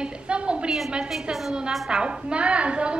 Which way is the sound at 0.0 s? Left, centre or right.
Right.